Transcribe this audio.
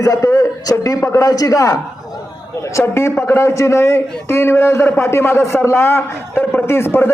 जाते. चड्डी पकडायची का? चड्डी पकडायची नाही. तीन वेळा जर पाठीमागं सरला तर प्रतिस्पर्धक.